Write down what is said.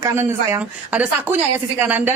Kanan sayang. Ada sakunya ya sisi kanan. Dan